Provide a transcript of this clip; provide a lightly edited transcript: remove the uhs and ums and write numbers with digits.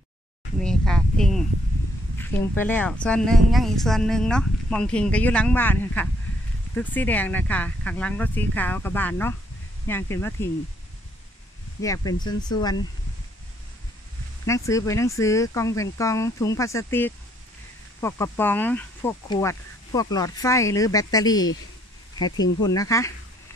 นี่ค่ะ ทิ้งไปแล้วส่วนหนึ่ง ยังอีกส่วนหนึ่งเนาะ หม่องทิ้งก็อยู่หลังบ้านค่ะ ตึกสีแดงนะคะ ข้างหลังรถสีขาวกับบ้านเนาะ ย่างขึ้นมาทิ้ง แยกเป็นส่วนๆ หนังสือเป็นหนังสือ กล่องเป็นกล่อง ถุงพลาสติก พวกกระป๋อง พวกขวด พวกหลอดไฟหรือแบตเตอรี่ ให้ทิ้งพุ้นนะคะ